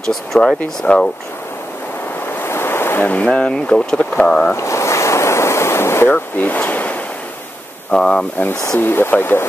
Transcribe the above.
Just dry these out and then go to the car, bare feet, and see if I get